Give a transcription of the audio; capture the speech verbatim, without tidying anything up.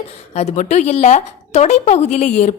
அது மட்டும் இல்ல, தொடை பகுதியில ஏற்ப.